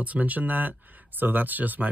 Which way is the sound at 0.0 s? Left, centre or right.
Right.